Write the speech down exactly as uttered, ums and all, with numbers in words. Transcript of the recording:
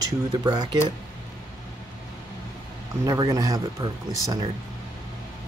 to the bracket, I'm never gonna have it perfectly centered.